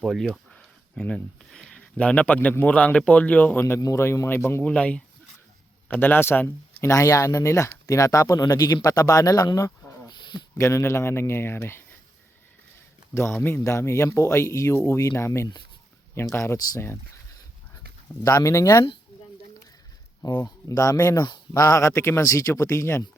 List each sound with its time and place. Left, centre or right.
0.0 s speech: centre; by 3.8 s left
3.8 s speech: left
4.6 s speech: centre
5.9 s speech: left
6.8 s speech: left
10.6 s speech: left
13.1 s speech: left
18.2 s speech: left
20.4 s speech: left